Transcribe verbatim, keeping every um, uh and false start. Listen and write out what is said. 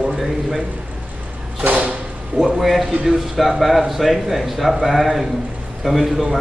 Days maybe. So what we ask you to do is to stop by, the same thing, stop by and come into the